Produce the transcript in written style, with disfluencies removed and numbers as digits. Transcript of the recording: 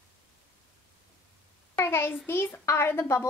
Alright guys, these are the bubble